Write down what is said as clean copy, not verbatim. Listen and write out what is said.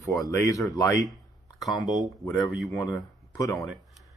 For a laser, light, combo, whatever you want to put on it.